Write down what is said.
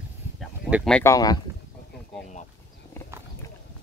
Được mấy con à? Con một.